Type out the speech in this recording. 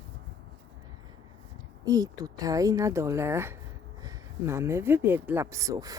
I tutaj na dole mamy wybieg dla psów.